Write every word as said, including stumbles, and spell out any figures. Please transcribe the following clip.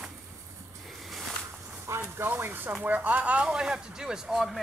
I'm going somewhere. I, all I have to do is augment.